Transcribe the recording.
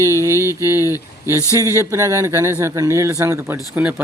ఏఈకి ఎస్సీకి చెప్పినా కానీ కనీసం ఇక్కడ నీళ్ల సంగతి పట్టించుకునే.